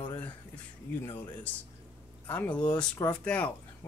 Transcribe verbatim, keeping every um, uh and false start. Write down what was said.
If you notice, I'm a little scruffed out.